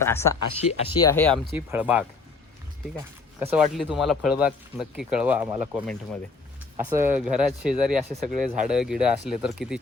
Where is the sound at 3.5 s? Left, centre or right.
Centre.